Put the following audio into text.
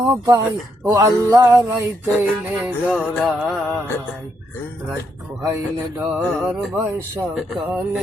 পাই। ও আল্লাহ, রাইত অইলে ডরাই, রাইত পোহাইলে ডর ভয় সকালে।